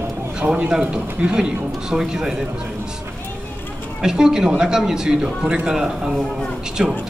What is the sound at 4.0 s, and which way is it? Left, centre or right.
A man's voice, centre.